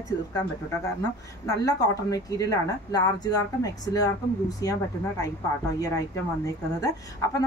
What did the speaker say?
തീർക്കാൻ പറ്റും കേട്ടോ. കാരണം നല്ല കോട്ടൺ മെറ്റീരിയലാണ്. ലാർജുകാർക്കും എക്സലുകാർക്കും യൂസ് ചെയ്യാൻ പറ്റുന്ന ടൈപ്പാട്ടോ ഈ ഒരു ഐറ്റം വന്നേക്കുന്നത്. അപ്പം.